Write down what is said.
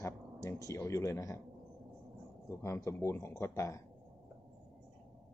ครับยังเขียวอยู่เลยนะครับ ดูความสมบูรณ์ของข้อตา